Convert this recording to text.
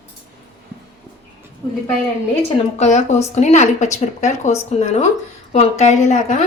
ఉల్లిపాయలన్నీ చిన్న ముక్కలుగా కోసుకుని 4 పచ్చిమిరపకాయలు కోసుకున్నాను. వంకాయలు ఇలాగా.